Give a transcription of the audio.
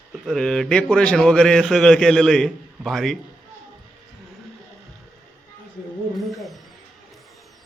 तर डेकोरेशन वगैरे सगळं केलेलं आहे भारी. वरून काय?